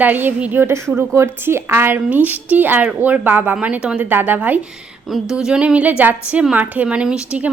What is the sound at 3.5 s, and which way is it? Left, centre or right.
Speech, right.